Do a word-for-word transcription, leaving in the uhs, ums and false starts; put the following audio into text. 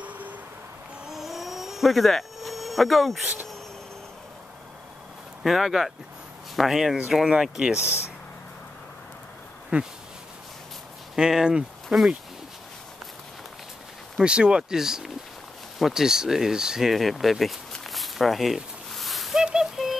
Look at that. A ghost. And I got my hands going like this. And let me let me see what this what this is here, here, baby. Right here.